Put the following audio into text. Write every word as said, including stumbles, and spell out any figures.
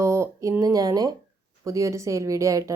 അപ്പോൾ ഇന്ന് ഞാൻ പുതിയൊരു സെയിൽ വീഡിയോ ആയിട്ടാണ്.